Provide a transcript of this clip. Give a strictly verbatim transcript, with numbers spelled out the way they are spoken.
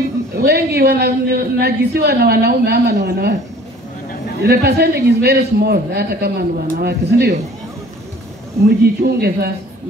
Wengi wananajisiwa na wanaume ama na wanawake. The percentage is very small, hata kama ni wanawake, si ndio? Mjichunge sasa.